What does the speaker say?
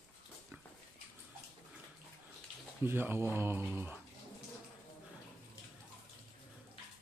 Ya Allah.